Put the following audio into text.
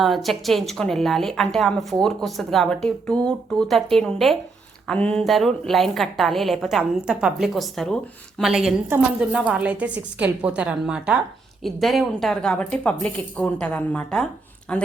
Check చేయించుకొని వెళ్ళాలి. అంటే ఆమె 4కి వస్తుంది కాబట్టి 2, 2:30 నుండే అందరూ లైన్ కట్టాలి, లేకపోతే అంత పబ్లిక్ వస్తారు. మళ్ళీ ఎంతమంది ఉన్నా వాళ్ళైతే 6కి వెళ్ళిపోతారు అనమాట. ఇద్దరే ఉంటారు కాబట్టి పబ్లిక్ ఎక్కువ ఉంటుంది అనమాట.